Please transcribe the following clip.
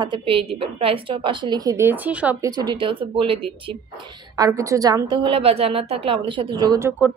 হাতে পেয়ে দিবেন। প্রাইসটাও পাশে লিখে দিয়েছি, সব কিছু ডিটেলসে বলে দিচ্ছি। আর কিছু জানতে হলে বা জানার থাকলে আমাদের সাথে যোগাযোগ করতে।